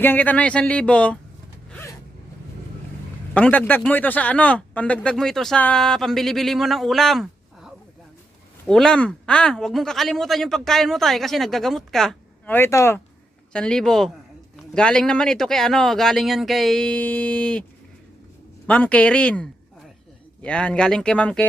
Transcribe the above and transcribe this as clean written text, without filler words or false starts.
Bigyan kita ng 1,000. Pangdagdag mo ito sa ano? Pangdagdag mo ito sa pambili-bili mo ng ulam. Ulam, ha? Huwag mong kakalimutan yung pagkain mo, tay, kasi naggagamot ka. O ito, 1,000. Galing naman ito kay ano, galing yan kay Ma'am Kerin. Yan, galing kay Ma'am Kerin.